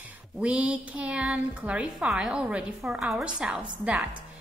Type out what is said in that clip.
We can clarify already for ourselves that